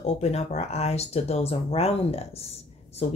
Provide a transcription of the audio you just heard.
Open up our eyes to those around us so we